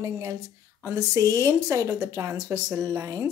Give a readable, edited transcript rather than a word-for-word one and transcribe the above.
Else on the same side of the transversal lines.